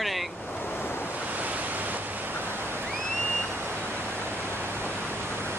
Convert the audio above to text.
Morning.